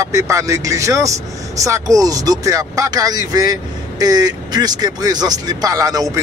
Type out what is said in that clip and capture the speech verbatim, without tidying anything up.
Pa neglijans, sa koz doktè a pa ka rive e puiske prezans li pa la nan.